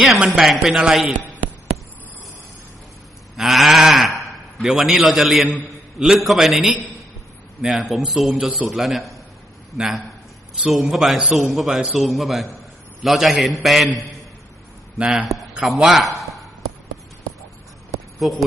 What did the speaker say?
เนี่ยมันแบ่งเป็นอะไรอีก เดี๋ยววันนี้เราจะเรียนลึกเข้าไปในนี้ เนี่ยผมซูมจนสุดแล้วเนี่ย นะ ซูมเข้าไปซูมเข้าไปซูมเข้าไป เราจะเห็นเป็น นะคำว่า พวกคุณ